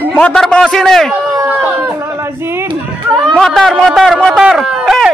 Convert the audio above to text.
Motor bawa sini. Motor, motor, motor.